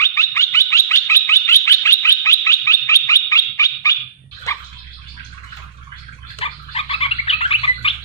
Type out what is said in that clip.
(no speech)